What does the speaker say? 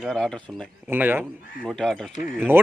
గారు ఆర్డర్స్ ఉన్నాయి. ఉన్నాయా? నోటి ఆర్డర్స్.